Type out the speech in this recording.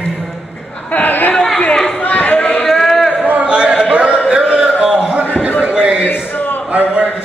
A little bit. There were 100 different ways I wanted to.